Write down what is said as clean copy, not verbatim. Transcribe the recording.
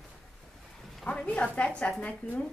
Ami miatt tetszett nekünk,